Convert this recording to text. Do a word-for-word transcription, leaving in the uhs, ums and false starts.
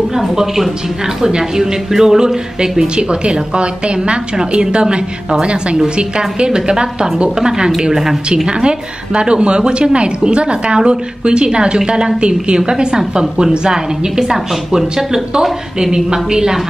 Cũng là một con quần chính hãng của nhà Uniqlo luôn. Đây quý chị có thể là coi tem mác cho nó yên tâm này. Đó, nhà sành đồ si cam kết với các bác toàn bộ các mặt hàng đều là hàng chính hãng hết. Và độ mới của chiếc này thì cũng rất là cao luôn. Quý chị nào chúng ta đang tìm kiếm các cái sản phẩm quần dài này, những cái sản phẩm quần chất lượng tốt để mình mặc đi làm.